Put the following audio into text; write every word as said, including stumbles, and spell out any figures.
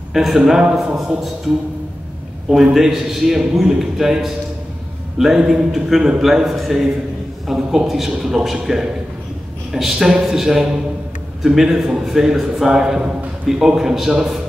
En genade van God toe om in deze zeer moeilijke tijd leiding te kunnen blijven geven aan de Koptisch-Orthodoxe Kerk en sterk te zijn te midden van de vele gevaren die ook hen zelf.